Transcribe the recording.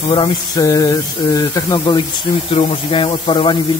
Otworami technologicznymi, które umożliwiają odparowanie.